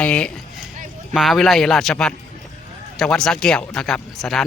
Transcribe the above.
มหาวิทยาลัยราชภัฏ จังหวัดสระแก้วนะครับสถาน